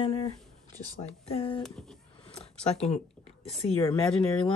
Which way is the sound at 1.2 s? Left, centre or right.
Centre.